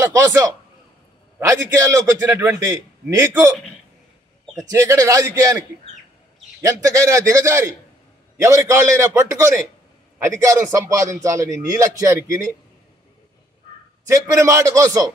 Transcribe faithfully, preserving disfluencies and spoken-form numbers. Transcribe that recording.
కోసం రాజకీయాల్లోకి వచ్చినటువంటి నీకు ఒక చీకటి రాజకీయానికి ఎంతకైనా దిగజారి ఎవరి కాళ్ళైనా పట్టుకొని అధికారం సంపాదించాలని నీ లక్ష్యానికి చెప్పిన మాట కోసం.